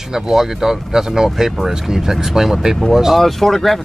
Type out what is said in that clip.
The vlog that doesn't know what paper is. Can you explain what paper was? It's photographic.